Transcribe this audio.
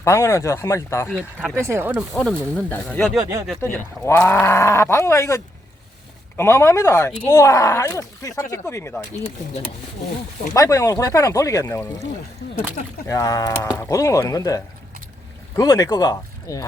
방어는 저 한 마리씩 다. 이거 다 빼세요. 얼음 녹는다. 여, 던지라. 와, 방어가 이거 어마어마합니다. 우와, 이거 거의 30급입니다. 이게 큰 거네. 파이프 형 오늘 후라이팬 한번 돌리겠네, 오늘. 야, 고등어가 어는 건데. 그거 내 거가. 예.